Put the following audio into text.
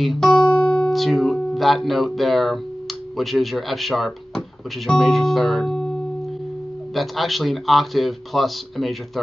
To that note there, which is your F sharp, which is your major third. That's actually an octave plus a major third.